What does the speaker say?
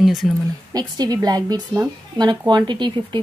చూస్తున్నాం మనం. నెక్స్ట్ ఇవి black beads ma'am. మన క్వాంటిటీ 50.